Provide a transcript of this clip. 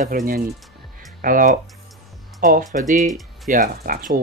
Baru nyanyi. Kalau off berarti ya langsung.